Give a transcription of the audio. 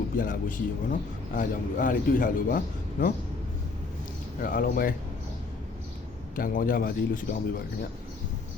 ပြန်လာဖို့ရှိရပေါ့နော်။အားကြောင့်မလို့အားလေးတွေ့ထားလို့ပါနော်။အဲ့တော့အားလုံးပဲကံကောင်းကြပါစေလို့ဆုတောင်းပေးပါခင်ဗျ။